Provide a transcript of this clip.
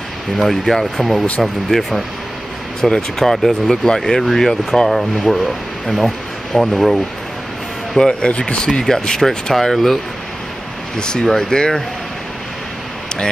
You know, you got to come up with something different so that your car doesn't look like every other car on the world and on the road. But as you can see, you got the stretch tire look. You can see right there.